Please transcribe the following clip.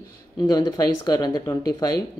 இங்கே வந்து 5 ஸ்கொயர் வந்து 25.